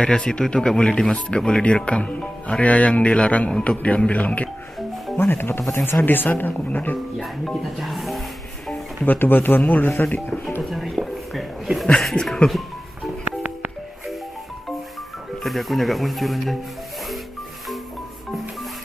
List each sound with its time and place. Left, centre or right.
0.0 s speech: centre
5.1 s speech: left
7.2 s speech: centre
9.0 s speech: left
10.6 s speech: centre
15.4 s speech: centre